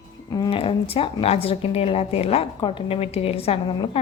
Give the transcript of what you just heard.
എന്ന് വെച്ചാൽ അജ്രക്കിന്റെ അല്ലാതെയുള്ള കോട്ടന്റെ മെറ്റീരിയൽസാണ് നമ്മൾ.